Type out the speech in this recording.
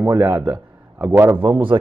Molhada. Agora vamos